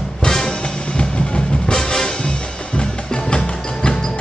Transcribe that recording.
(no speech)